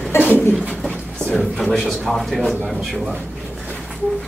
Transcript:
Serve delicious cocktails and I will show up.